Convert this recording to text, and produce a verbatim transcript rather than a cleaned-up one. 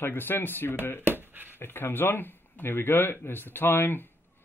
Plug this in, see whether it comes on. There we go, there's the time.